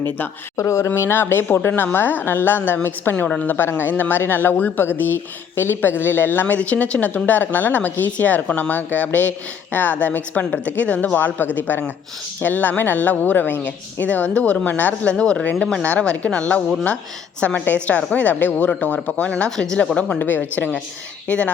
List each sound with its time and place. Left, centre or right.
0.5 s speech: left
0.9 s a woman's voice: left
6.6 s speech: left
15.1 s speech: centre
19.5 s speech: centre
20.1 s a woman's voice: left
21.2 s speech: left